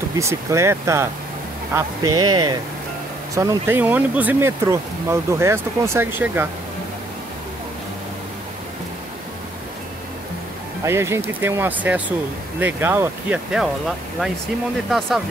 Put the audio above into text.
Bicicleta, a pé, só não tem ônibus e metrô, mas do resto consegue chegar. Aí a gente tem um acesso legal aqui até, ó, lá em cima onde tá essa